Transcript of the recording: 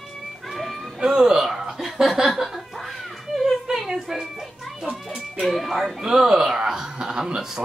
Ugh. This thing is a big heart. Ugh. I'm gonna slap.